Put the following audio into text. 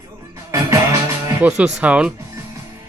প্রচুর সাউন্ড।